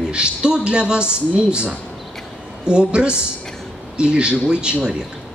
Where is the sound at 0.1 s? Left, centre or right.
Right.